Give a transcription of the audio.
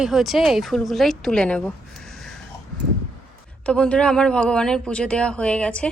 হয়েছে, এই ফুলগুলোই তুলে নেব। তো বন্ধুরা, আমার ভগবানের পুজো দেওয়া হয়ে গেছে।